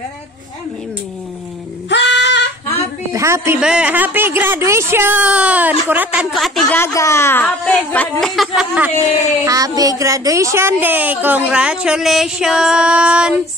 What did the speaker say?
Amen. Happy graduation! Kuratan ko, Ate Gaga. Happy graduation day! Happy graduation day! Congratulations!